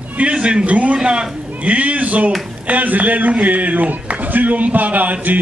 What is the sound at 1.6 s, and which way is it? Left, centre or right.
A man's voice, right.